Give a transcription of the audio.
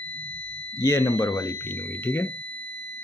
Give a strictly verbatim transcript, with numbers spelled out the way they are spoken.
ये नंबर वाली पिन हुई, ठीक है।